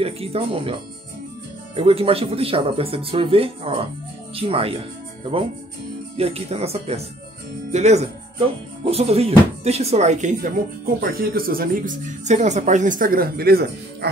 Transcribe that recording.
E aqui tá o nome, ó. Eu vou aqui embaixo, eu vou deixar pra peça absorver, ó, Tim Maia, tá bom? E aqui tá a nossa peça, beleza? Então, gostou do vídeo? Deixa seu like aí, tá bom? Compartilha com seus amigos, segue a nossa página no Instagram, beleza?